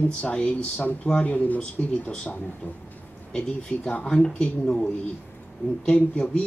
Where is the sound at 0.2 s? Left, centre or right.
Left.